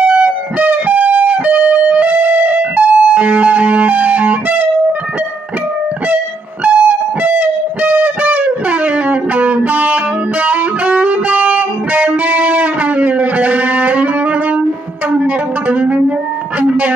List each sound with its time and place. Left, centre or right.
0.0 s guitar: right
6.6 s music: right